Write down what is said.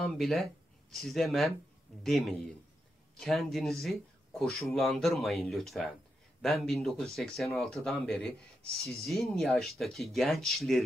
Bile çizemem demeyin. Kendinizi koşullandırmayın lütfen. Ben 1986'dan beri sizin yaştaki gençleri